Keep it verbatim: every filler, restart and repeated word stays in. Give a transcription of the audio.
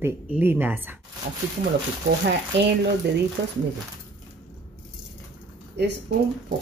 De linaza. Así como lo que coja en los deditos, miren. Es un poco.